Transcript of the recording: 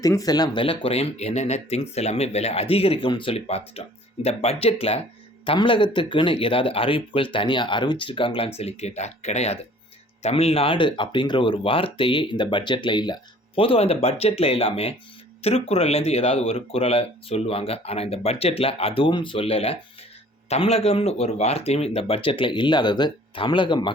Things எல்லாம் விலை குறையும், என்னென்ன திங்ஸ் எல்லாமே விலை அதிகரிக்கும்னு சொல்லி பார்த்துட்டோம். இந்த பட்ஜெட்டில் தமிழகத்துக்குன்னு ஏதாவது அறிவிப்புகள் தனியாக அறிவிச்சிருக்காங்களான்னு சொல்லி கேட்டால் கிடையாது. தமிழ்நாடு அப்படிங்கிற ஒரு வார்த்தையே இந்த பட்ஜெட்டில் இல்லை. பொதுவாக இந்த பட்ஜெட்டில் எல்லாமே திருக்குறள்லேருந்து ஏதாவது ஒரு குறளை சொல்லுவாங்க. ஆனால் இந்த பட்ஜெட்டில் அதுவும் சொல்லலை. தமிழகம்னு ஒரு வார்த்தையும் இந்த பட்ஜெட்டில் இல்லாதது தமிழக.